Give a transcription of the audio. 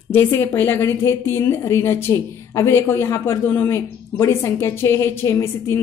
जैसे कि पहला गणित है 3 ऋण 6। अभी देखो यहाँ पर दोनों में बड़ी संख्या 6 है, 6 में से 3।